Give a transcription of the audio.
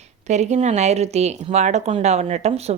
పెరిగిన నైరుతి వాడకుండా ఉండటం.